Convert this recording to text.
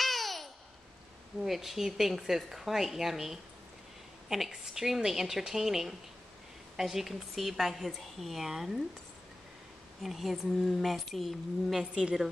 Which he thinks is quite yummy and extremely entertaining, as you can see by his hands and his messy, messy little